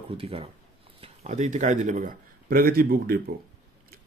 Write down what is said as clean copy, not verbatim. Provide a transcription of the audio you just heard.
कृती करा. आता इथे काय दिलं बघा, प्रगती बुक डेपो.